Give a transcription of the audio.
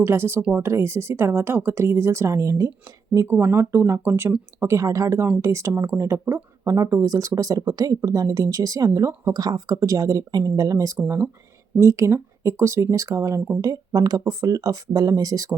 2 glasses of water వేసేసి తర్వాత ఒక 3 విజిల్స్ రానియండి. మీకు 1 are 2 నాకు కొంచెం ఓకే హార్డ్గా ఉంటే ఇష్టం అనుకునేటప్పుడు 1 are 2 whistles కూడా సరిపోతాయి. ఇప్పుడు దాన్ని దించేసి అందులో ఒక half cup jaggery, I mean బెల్లం వేసుకున్నాను. మీకైనా ఎక్కువ స్వీట్నెస్ కావాలనుకుంటే 1 cup full of బెల్లం వేసేసుకోండి.